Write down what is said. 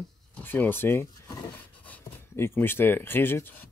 Enfiam assim. E como isto é rígido,